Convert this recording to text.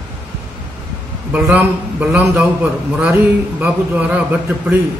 बलराम दाऊ पर मुरारी बापू द्वारा अभद्र टिप्पणी।